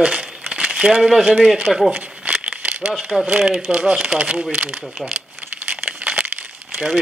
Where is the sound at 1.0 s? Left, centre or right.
Centre.